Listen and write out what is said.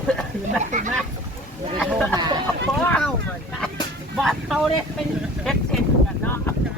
มา ไม่ได้โทรหา บ่เอาเด้เป็นเฮ็ดเส้นกันเนาะ